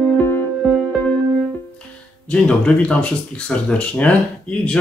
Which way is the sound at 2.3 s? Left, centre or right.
Centre.